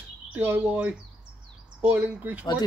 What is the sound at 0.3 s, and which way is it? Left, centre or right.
Speech, right.